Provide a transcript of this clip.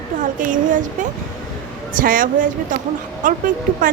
একটু হালকা ইয়ে হয়ে আসবে, ছায়া হয়ে আসবে, তখন অল্প একটু পানি।